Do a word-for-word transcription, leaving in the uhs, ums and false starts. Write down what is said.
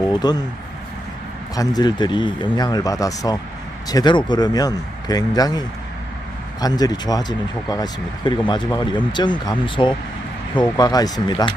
모든 관절들이 영향을 받아서 제대로 걸으면 굉장히 관절이 좋아지는 효과가 있습니다. 그리고 마지막으로 염증 감소 효과가 있습니다.